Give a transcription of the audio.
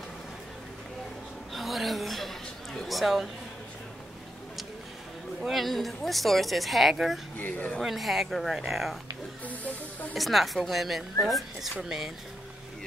Whatever. So we're in, what store is this? Haggar? Yeah. We're in Haggar right now. It's not for women. It's for men.